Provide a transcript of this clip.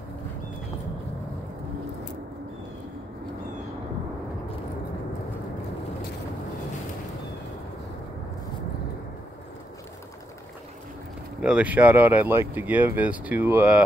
Another shout out I'd like to give is to